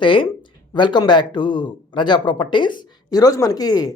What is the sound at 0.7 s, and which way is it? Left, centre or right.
Speech, left.